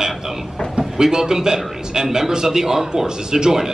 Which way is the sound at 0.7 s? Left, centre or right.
Right.